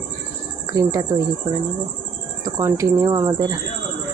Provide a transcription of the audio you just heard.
ক্রিমটা তৈরি করে নেব। তো কন্টিনিউ আমাদের।